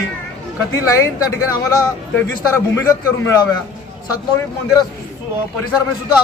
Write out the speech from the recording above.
का ती लाईन त्या ठिकाणी आम्हाला त्या 20 तारा भूमिगत करून मिळाव्या. सातमाऊली मंदिरा परिसरामध्ये सुद्धा.